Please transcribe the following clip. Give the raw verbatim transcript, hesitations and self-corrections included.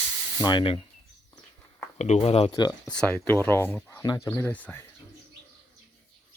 หน่อยหนึ่ง ก็ดูว่าเราจะใส่ตัวรองหรือเปล่าน่าจะไม่ได้ใส่